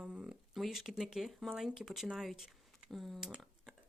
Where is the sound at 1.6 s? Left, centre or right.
Centre.